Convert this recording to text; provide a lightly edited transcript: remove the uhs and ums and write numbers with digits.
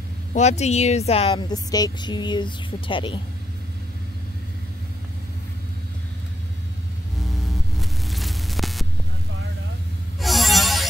We'll have to use the stakes you used for Teddy. Not fired up?